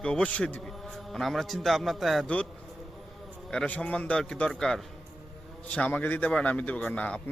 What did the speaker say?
অবশ্যই দিবে। মানে আমরা চিন্তা আপনার তো দুধ এরা সম্মান দেওয়ার কি দরকার, সে আমাকে দিতে পারে না, আমি দেবো না।